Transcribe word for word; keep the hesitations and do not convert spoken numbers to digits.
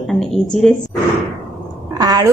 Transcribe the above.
and easy recipe. ଆଳୁ।